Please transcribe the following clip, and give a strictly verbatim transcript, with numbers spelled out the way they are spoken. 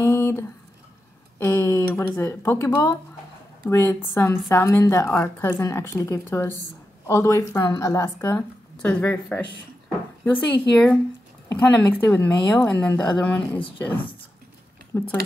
Made a, what is it, poke bowl with some salmon that our cousin actually gave to us all the way from Alaska. So it's very fresh. You'll see here, I kind of mixed it with mayo, and then the other one is just with soy.